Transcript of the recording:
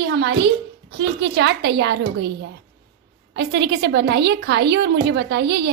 हमारी खील की चाट तैयार हो गई है। इस तरीके से बनाइए, खाइए और मुझे बताइए ये।